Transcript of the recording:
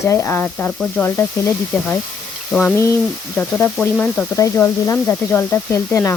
যায় আর তারপর জলটা ফেলে দিতে হয়। তো আমি যতটা পরিমাণ ততটাই জল দিলাম যাতে জলটা ফেলতে না।